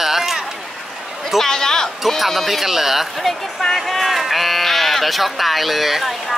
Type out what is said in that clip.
ทุบ ตายแล้ว ทุบทำน้ำพริกกันเหรอ เด็กกินปลาค่ะ เดี๋ยวช็อกตายเลย